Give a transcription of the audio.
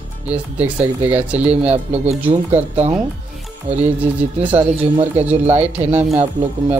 ये देख सकते हैं। चलिए मैं आप लोग को जूम करता हूँ और ये जितने सारे झूमर का जो लाइट है ना, मैं आप लोग को मैं।